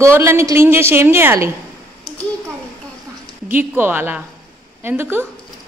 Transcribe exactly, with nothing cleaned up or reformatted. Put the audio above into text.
గోర్లన్నీ clean చేసి ఏం చేయాలి? గీక్కోవాలా? ఎందుకు?